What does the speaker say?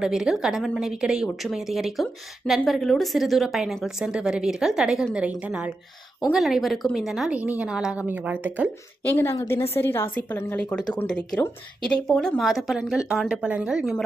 வருவீர்கள். கணவன் மனைவிக்கிடையே ஒற்றுமை அதிகரிக்கும். நண்பர்களோடு சிறுதூர பயணங்கள் சென்று வருவீர்கள். தடைகள் நிறைந்த நாள். உங்கள் அனைவருக்கும் இந்த நாள் இனிய நாளாக அமைய வாழ்த்துக்கள். இங்கு நாங்கள் தினசரி ராசி பலன்களை கொடுத்து கொண்டிருக்கிறோம். இதே போல மாத பலன்கள், ஆண்டு பலன்கள்,